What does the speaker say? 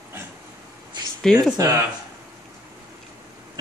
It's beautiful.